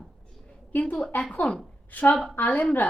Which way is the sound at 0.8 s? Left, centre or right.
Centre.